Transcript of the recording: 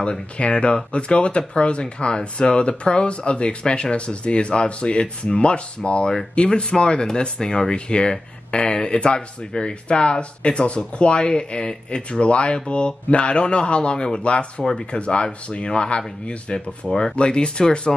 I live in Canada. Let's go with the pros and cons. So the pros of the Expansion SSD is obviously it's much smaller, even smaller than this thing over here. And it's obviously very fast. It's also quiet and it's reliable. Now, I don't know how long it would last for because obviously, you know, I haven't used it before. Like, these two are still